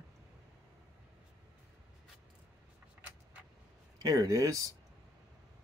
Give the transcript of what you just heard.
Here it is.